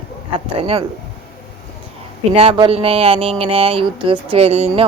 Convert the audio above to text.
അത്രേ ഉള്ളൂ. പിന്നെ അതുപോലെ തന്നെ ഞാനിങ്ങനെ യൂത്ത് ഫെസ്റ്റിവലിനോ.